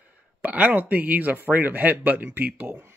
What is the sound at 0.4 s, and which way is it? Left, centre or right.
Speech, right.